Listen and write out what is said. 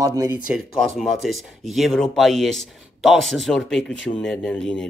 Արմատներից էր կազմված էս Եվրոպայի էս 10 զոր պետություններն են լինելու։